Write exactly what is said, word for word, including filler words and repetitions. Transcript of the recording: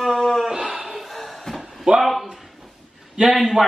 Well, yeah, anyway.